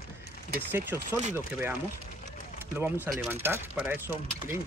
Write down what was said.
Desecho sólido que veamos, lo vamos a levantar. Para eso, miren,